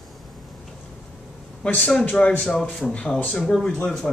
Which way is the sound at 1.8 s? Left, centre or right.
Centre.